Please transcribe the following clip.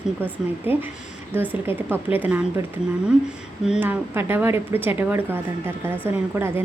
కోసం అయితే దోశలకైతే పప్పులు అయితే నానబెడుతున్నాను. నా పడ్డవాడు ఎప్పుడు చెడ్డవాడు కాదంటారు కదా, సో నేను కూడా అదే.